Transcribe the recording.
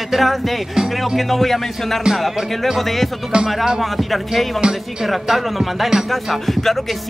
Detrás de, creo que no voy a mencionar nada, porque luego de eso tu camarada van a tirar hate y van a decir que Ractablo nos manda en la casa. Claro que sí.